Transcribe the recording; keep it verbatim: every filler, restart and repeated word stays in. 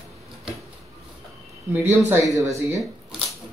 Medium size है वैसे ये।